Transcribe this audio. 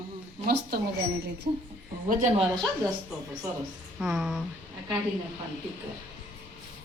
મસ્ત મજાની લે છે, વજન વાળો છે દસ્તો તો સરસ. હા. આ કાઢી નાખવાનું ટીકર.